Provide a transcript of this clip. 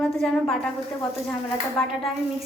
তোমরা তো জানো বাটা করতে কত ঝামেলা, তো বাটাটা আমি।